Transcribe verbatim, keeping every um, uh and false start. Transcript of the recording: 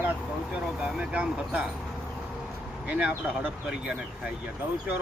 ગૌચરો ગામે ગામ હતા, એને આપણે હડપ કરી ગયા અને ખાઈ ગયા ગૌચરો.